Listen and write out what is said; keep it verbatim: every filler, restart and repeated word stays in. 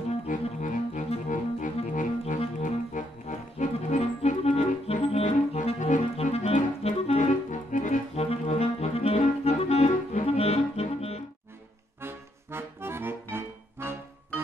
(no speech)